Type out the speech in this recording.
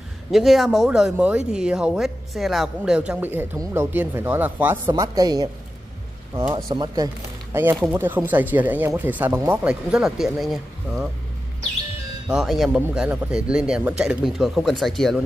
Những cái mẫu đời mới thì hầu hết xe nào cũng đều trang bị hệ thống đầu tiên phải nói là khóa Smart Key anh em. Đó, Smart Key. Anh em không có thể không xài chìa thì anh em có thể xài bằng móc này cũng rất là tiện anh em. Đó. Đó, anh em bấm một cái là có thể lên đèn vẫn chạy được bình thường, không cần xài chìa luôn.